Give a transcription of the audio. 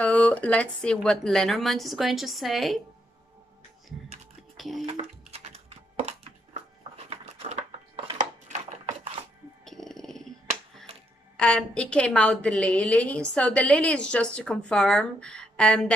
So let's see what Lenormand is going to say. Okay. Okay. It came out the lily. So the lily is just to confirm that